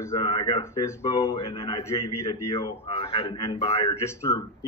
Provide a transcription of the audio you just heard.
I got a FSBO, and then I JV'd a deal, had an end buyer just through,